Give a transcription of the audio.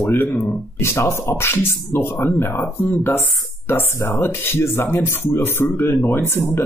Folgen. Ich darf abschließend noch anmerken, dass das Werk Hier sangen früher Vögel 1900.